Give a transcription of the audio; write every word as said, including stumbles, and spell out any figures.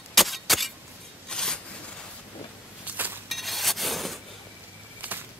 (no speech)